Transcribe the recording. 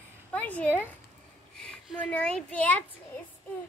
Bonjour, mon nom est Béatrice.